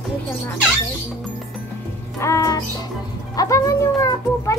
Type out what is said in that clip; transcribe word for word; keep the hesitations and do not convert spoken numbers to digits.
Po siya, mga kabebis. At abangan nyo nga po pala.